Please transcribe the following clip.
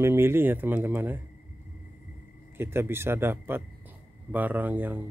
Memilihnya teman-teman ya, kita bisa dapat barang yang